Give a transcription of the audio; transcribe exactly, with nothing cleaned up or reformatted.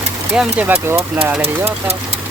કેમ છે બાકી ઓપનર હાલે છે જો તો.